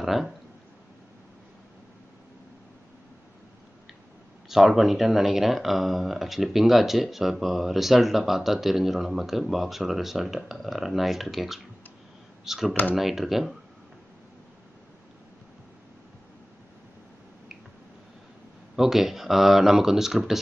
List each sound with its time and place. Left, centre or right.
0.0 s speech: centre
4.5 s speech: centre
18.8 s speech: centre